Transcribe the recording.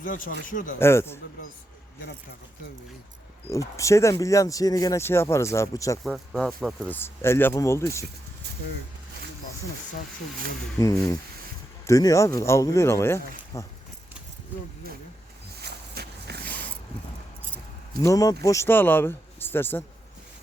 Güzel çalışıyor da. Evet. Solda biraz gene takıntı veriyor. Şeyden bilyan şeyini gene şey yaparız abi, bıçakla rahatlatırız. El yapımı olduğu için. Evet. Baksana sağ çok güzel dönüyor. Dönüyor abi, algılıyor ama ya. Yok, güzel ya. Normal boşluğa al abi istersen.